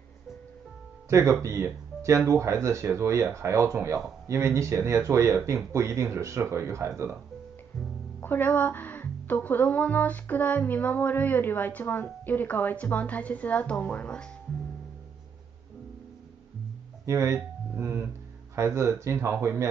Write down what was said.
这个比监督孩子写作业还要重要，因为你写那些作业并不一定是适合于孩子的。これは子供の宿題を見守るよりかは一番大切だと思います。因为孩子经常会面。